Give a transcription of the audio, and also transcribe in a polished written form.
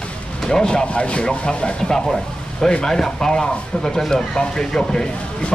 有小牌雪浓汤来100块来，可以买2包啦，这个真的很方便又便宜。